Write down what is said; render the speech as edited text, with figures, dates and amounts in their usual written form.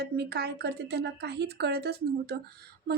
मी काय करते त्यांना काहीच कळतच नव्हतं. मग.